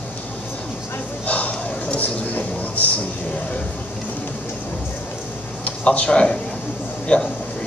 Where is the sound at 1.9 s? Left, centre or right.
Left.